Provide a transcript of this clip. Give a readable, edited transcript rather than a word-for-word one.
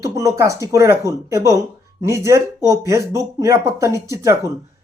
গুরুত্বপূর্ণ কাজটি করে রাখুন এবং নিজের ও ফেসবুক নিরাপত্তা নিশ্চিত রাখুন।